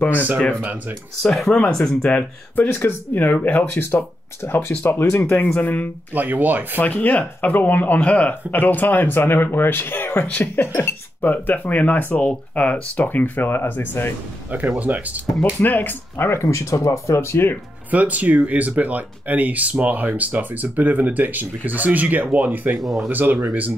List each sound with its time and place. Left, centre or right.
0.0 s speech: left
0.6 s speech: right
1.2 s speech: centre
2.1 s speech: left
4.4 s speech: left
5.5 s speech: left
6.1 s speech: right
6.8 s speech: left
11.2 s speech: left
14.8 s speech: right
15.6 s speech: left
17.9 s speech: right
22.8 s speech: centre
23.1 s speech: right